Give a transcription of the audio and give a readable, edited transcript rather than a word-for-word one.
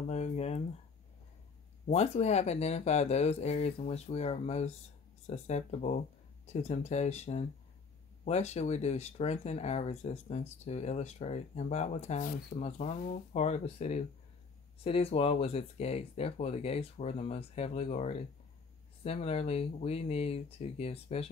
Hello again. Once we have identified those areas in which we are most susceptible to temptation, what should we do? Strengthen our resistance. To illustrate, in Bible times, the most vulnerable part of a city's wall was its gates. Therefore, the gates were the most heavily guarded. Similarly, we need to give special